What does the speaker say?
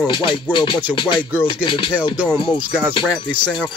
White world, bunch of white girls giving pale dome. Most guys rap, they sound.